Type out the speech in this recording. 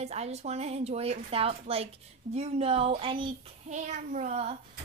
I just want to enjoy it without, like, you know, any camera.